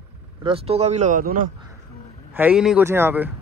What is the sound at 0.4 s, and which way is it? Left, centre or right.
Speech, centre.